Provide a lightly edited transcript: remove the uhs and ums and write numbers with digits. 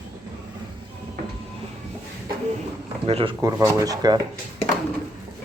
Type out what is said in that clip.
Bierzesz, kurwa, łyżkę.